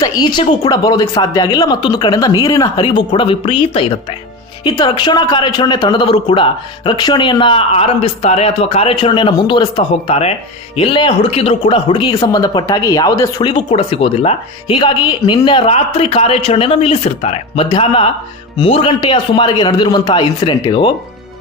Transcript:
ಈಚೆಗೂ ಕೂಡ ಬರೋದಕ್ಕೆ ಸಾಧ್ಯ ಆಗಿಲ್ಲ. ಮತ್ತೊಂದು ಕಡೆಯಿಂದ ನೀರಿನ ಹರಿವು ಕೂಡ ವಿಪರೀತ ಇರುತ್ತೆ. ಇತ್ತ ರಕ್ಷಣಾ ಕಾರ್ಯಾಚರಣೆ ತಂಡದವರು ಕೂಡ ರಕ್ಷಣೆಯನ್ನ ಆರಂಭಿಸ್ತಾರೆ ಅಥವಾ ಕಾರ್ಯಾಚರಣೆಯನ್ನು ಮುಂದುವರಿಸ್ತಾ ಹೋಗ್ತಾರೆ. ಎಲ್ಲೇ ಹುಡುಕಿದ್ರೂ ಕೂಡ ಹುಡುಗಿಗೆ ಸಂಬಂಧಪಟ್ಟಾಗಿ ಯಾವುದೇ ಸುಳಿವು ಕೂಡ ಸಿಗೋದಿಲ್ಲ. ಹೀಗಾಗಿ ನಿನ್ನೆ ರಾತ್ರಿ ಕಾರ್ಯಾಚರಣೆಯನ್ನು ನಿಲ್ಲಿಸಿರ್ತಾರೆ. ಮಧ್ಯಾಹ್ನ 3 ಗಂಟೆಯ ಸುಮಾರಿಗೆ ನಡೆದಿರುವಂತಹ ಇನ್ಸಿಡೆಂಟ್ ಇದು.